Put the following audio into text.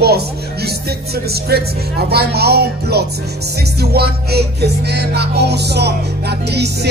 Boss, you stick to the script, I write my own plot. 61 acres and I own some. Now DC.